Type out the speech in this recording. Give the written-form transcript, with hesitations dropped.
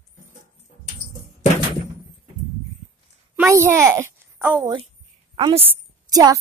My head. Oh, I'm a.